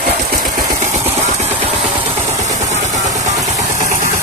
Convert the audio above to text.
(no speech)